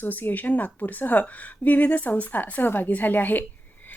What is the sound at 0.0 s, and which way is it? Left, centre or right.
A woman's voice, left.